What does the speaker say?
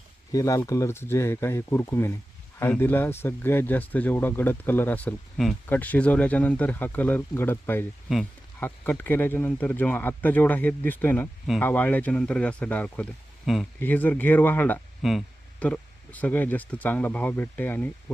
हे लाल कलरचं जे आहे का, हे कुरकुमीन आहे. हळदीला सगळ्यात जास्त जेवढा गडद कलर असेल, कट शिजवल्याच्या नंतर हा कलर गडद पाहिजे. हा कट केल्याच्या नंतर जेव्हा आत्ता जेवढा हे दिसतोय ना, हा वाळल्याच्या नंतर जास्त डार्क होते. हे जर घेर वाढला तर सगळ्यात जास्त चांगला भाव भेटते आणि.